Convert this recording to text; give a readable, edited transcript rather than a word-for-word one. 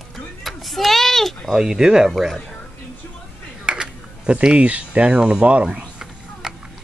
See? Oh, you do have red. Put these down here on the bottom.